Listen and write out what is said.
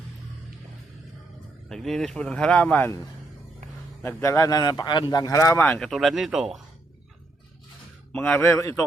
Naglinis po ng halaman. Nagdala na napakagandang halaman katulad nito. Mga rare ito.